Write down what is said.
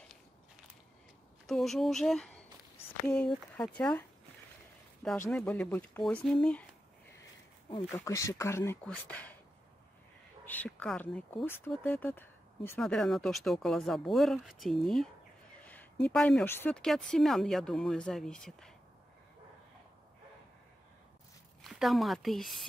Тоже уже спеют, хотя должны были быть поздними. Вон какой шикарный куст. Шикарный куст вот этот. Несмотря на то, что около забора, в тени. Не поймешь, все-таки от семян, я думаю, зависит. Томаты из